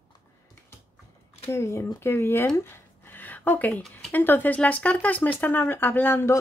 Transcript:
Qué bien, qué bien. Ok, entonces las cartas me están hablando.